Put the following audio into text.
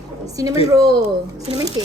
Cinnamon roll. Cinnamon cake.